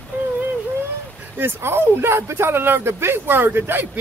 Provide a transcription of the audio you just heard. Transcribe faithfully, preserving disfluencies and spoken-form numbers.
Mm-hmm. It's on now, bitch. I done learned the big word today, bitch.